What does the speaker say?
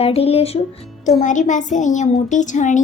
કાઢી લેશું. તો મારી પાસે અહીંયા મોટી છાણી.